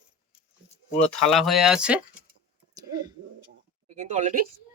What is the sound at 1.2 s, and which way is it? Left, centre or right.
Speech, centre.